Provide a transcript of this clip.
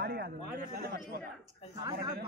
మర్చిపోతా.